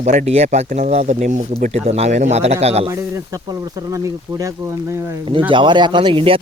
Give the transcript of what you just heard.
ಬರೀ DAP ಹಾಕ್ತೀನಿ ಅಂದ್ರೆ ಅದು ನಿಮ್ಗೆ ಬಿಟ್ಟಿದ್ದು, ನಾವೇನು ಮಾತಾಡೋಕ್ಕಾಗಲ್ಲ. ಮಾಡಿದ್ರಿ ಅಂತ ತಪ್ಪಲ್ಲ ಬಿಡು ಸರ್, ನಮಗೆ ಕುಡಿಯಾಕ ಒಂದು. ನೀವು ಜವಾರಿ ಹಾಕಂದ್ರೆ ಇಂಡಿಯಾ.